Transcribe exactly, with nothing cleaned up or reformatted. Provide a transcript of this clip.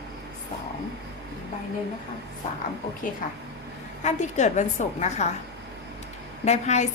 สองอีกใบหนึ่งนะคะสามโอเคค่ะ ท่านที่เกิดวันศุกร์นะคะ ได้ไพ่